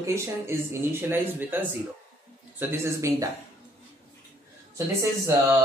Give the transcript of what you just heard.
Location is initialized with a 0. So this is being done. So this is